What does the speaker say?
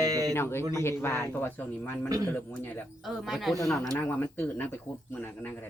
พี่น้องเอ้ย มาเฮ็ดหวาย เพราะว่าช่วงนี้มันก็เริ่มหัวใหญ่แล้ว เออ มัน ไปขุดทางนอกนะ นางว่ามันตื้น นางไปขุดมื้อนั้นก็นางก็ได้